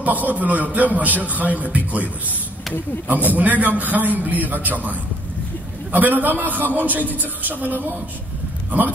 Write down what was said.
פחות ולא יותר מאשר חיים אפיקוירס, המכונה גם חיים בלי יראת שמיים. הבן אדם האחרון שהייתי צריך עכשיו על הראש. אמרתי